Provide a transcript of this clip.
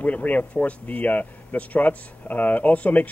We'll reinforce the struts. Also make